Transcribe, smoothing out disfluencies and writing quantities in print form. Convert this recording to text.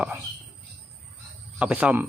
เอาไปซ่อม